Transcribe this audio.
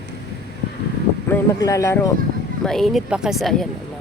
May maglalaro. Mainit pa kasi, ayan.